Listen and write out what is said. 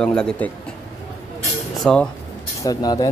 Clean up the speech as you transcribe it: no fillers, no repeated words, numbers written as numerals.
Lagitek. So, start natin.